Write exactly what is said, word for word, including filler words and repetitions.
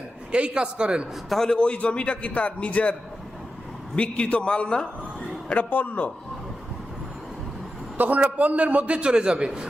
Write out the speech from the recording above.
এই কাজ করেন, তাহলে ওই জমিটা কি তার নিজের বিকৃত মাল না? এটা পণ্য। তখন এটা পণ্যের মধ্যে চলে যাবে।